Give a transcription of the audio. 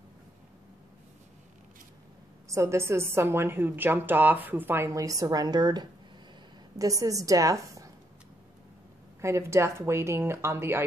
So this is someone who jumped off, who finally surrendered. This is death, kind of death waiting on the